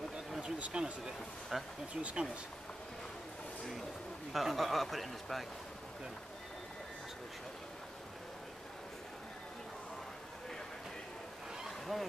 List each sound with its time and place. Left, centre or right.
0.7 s speech: right
1.5 s speech: centre
2.0 s speech: right
4.3 s a man's voice: centre
11.9 s a man's voice: centre